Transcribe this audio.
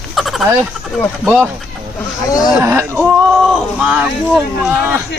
আরে বাহ, ও মা গো মা।